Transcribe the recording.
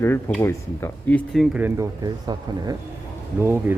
보고 있습니다. 이스틴 그랜드 호텔 사건의 로비를.